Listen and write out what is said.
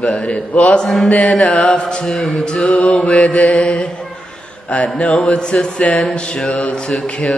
But it wasn't enough to do with it. I know it's essential to kill.